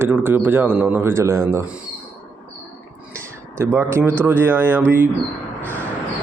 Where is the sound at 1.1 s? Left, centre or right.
Right.